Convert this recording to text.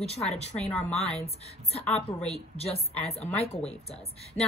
We try to train our minds to operate just as a microwave does. Now,